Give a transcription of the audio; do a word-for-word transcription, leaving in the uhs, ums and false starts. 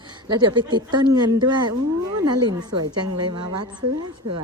แล้วเดี๋ยวไปติดต้นเงินด้วยโอ้นาหลินสวยจังเลยมาวัดสวยสวย。